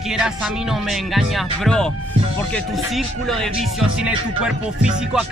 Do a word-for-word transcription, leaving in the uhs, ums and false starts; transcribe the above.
Quieras, a mí no me engañas, bro, porque tu círculo de vicios tiene tu cuerpo físico.